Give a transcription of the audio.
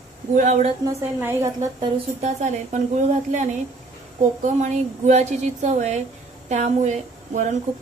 गूळ आवडत नसेल, नाही घातलं तरी सुद्धा चालेल, पण गूळ घातल्याने कोकम आणि गुळाची जी चव आहे त्यामुळे वरण खूप.